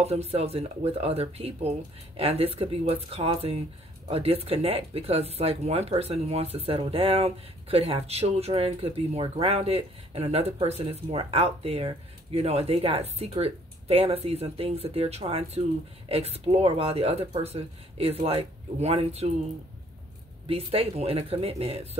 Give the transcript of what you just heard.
Themselves in with other people, and this could be what's causing a disconnect, because it's like one person wants to settle down, could have children, could be more grounded, and another person is more out there, you know, and they got secret fantasies and things that they're trying to explore, while the other person is like wanting to be stable in a commitment.